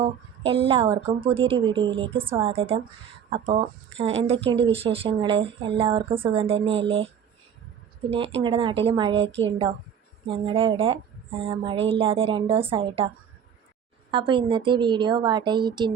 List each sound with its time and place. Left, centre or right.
0.0 s a woman's voice: right
8.4 s a woman's voice: right
14.1 s a woman's voice: centre